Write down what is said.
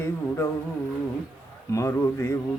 దేవుడవు, మరో దేవుడు.